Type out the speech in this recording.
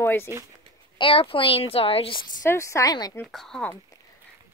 Noisy. Airplanes are just so silent and calm.